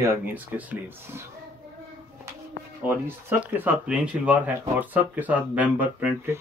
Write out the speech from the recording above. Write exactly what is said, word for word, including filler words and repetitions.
आ गई इसके स्लीव्स और ये सब के साथ प्लेन शलवार है और सब के साथ बेम्बर प्रिंटेड।